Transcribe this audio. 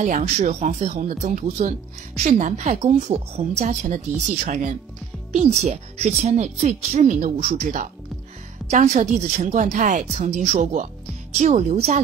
良是黄飞鸿的曾徒孙，是南派功夫洪家拳的嫡系传人，并且是圈内最知名的武术指导。张彻弟子陈冠泰曾经说过，只有刘家。